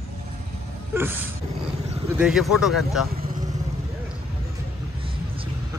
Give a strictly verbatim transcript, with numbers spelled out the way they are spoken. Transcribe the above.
देखिए फोटो खींचा।